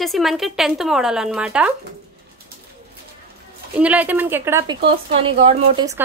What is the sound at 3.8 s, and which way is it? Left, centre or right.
A woman's voice, centre.